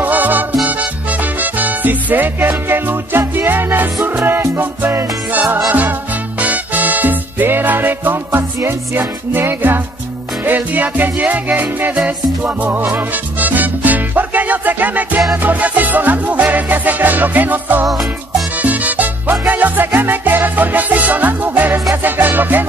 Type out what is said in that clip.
Si sé que el que lucha tiene su recompensa, esperaré con paciencia, negra, el día que llegue y me des tu amor. Porque yo sé que me quieres, porque así son las mujeres que hacen creer lo que no son. Porque yo sé que me quieres, porque así son las mujeres que hacen creer lo que no